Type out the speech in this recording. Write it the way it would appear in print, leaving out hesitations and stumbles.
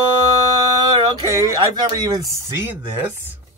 Okay, I've never even seen this.